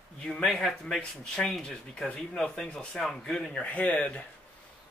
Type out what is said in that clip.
You may have to make some changes because even though things will sound good in your head,